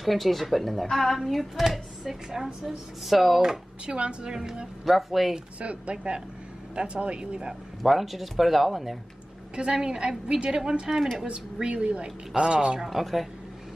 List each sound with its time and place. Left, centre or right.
0.0 s a woman's voice: centre
3.8 s a woman's voice: right
4.8 s speech: centre
5.6 s a woman's voice: right
7.8 s speech: centre
9.8 s a woman's voice: right
11.5 s a woman's voice: right
12.9 s speech: centre